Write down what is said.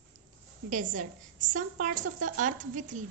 Desert. Some parts of the earth with